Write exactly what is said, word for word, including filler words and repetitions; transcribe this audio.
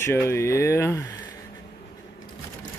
Show you.